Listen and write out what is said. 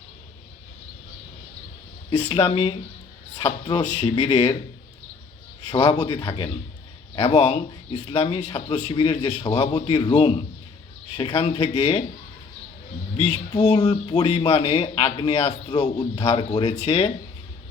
ইসলামী ছাত্র শিবিরের সভাপতি থাকেন এবং ইসলামী ছাত্র শিবিরের যে সভাপতির রুম, সেখান থেকে বিপুল পরিমাণে আগ্নেয়াস্ত্র উদ্ধার করেছে।